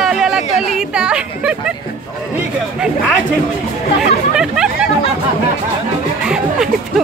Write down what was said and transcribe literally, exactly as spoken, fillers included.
Dolió la colita.